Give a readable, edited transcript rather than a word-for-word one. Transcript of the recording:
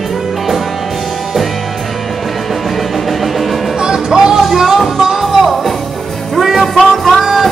I called your mama 3 or 4 nights.